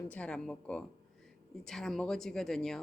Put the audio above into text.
잘 안 먹고 잘 안 먹어지거든요.